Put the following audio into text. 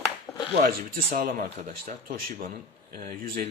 Bu RGB'si sağlam arkadaşlar. Toshiba'nın 150.